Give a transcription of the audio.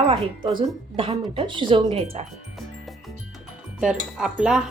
आहे तो अजून 10 मिनटं शिजवून घ्यायचा आहे. तर आपला.